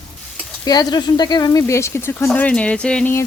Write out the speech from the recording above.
পেঁয়াজ রসুনটাকে আমি বেশ কিছুক্ষণ ধরে নেড়ে চেড়ে নিয়ে।